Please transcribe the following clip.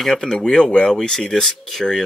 Up in the wheel well, we see this curious